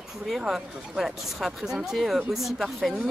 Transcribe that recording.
Découvrir, voilà, qui sera présenté aussi par Fanny.